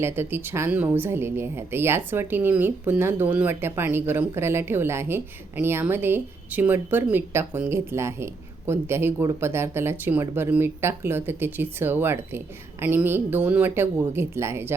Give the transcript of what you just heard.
तर ती छान मऊ झालेली आहे. आता याच वाटीने मी पुन्हा 2 वाट्या पाणी गरम करायला ठेवलं आहे आणि यामध्ये चिमटभर मीठ टाकून घेतलं आहे. कोणत्याही गोड पदार्थाला चिमटभर मीठ टाकलं तर त्याची चव वाढते. आणि मी 2 वाट्या गूळ घेतला आहे. ज्या